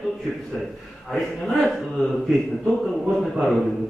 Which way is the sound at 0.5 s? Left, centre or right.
Centre.